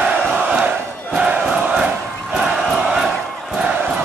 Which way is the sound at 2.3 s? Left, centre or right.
Centre.